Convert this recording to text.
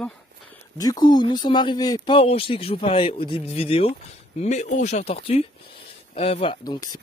Du coup, nous sommes arrivés pas au rocher que je vous parlais au début de vidéo, mais au rocher tortue. Voilà, donc c'est